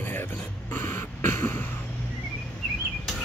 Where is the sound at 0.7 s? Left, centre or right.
Left.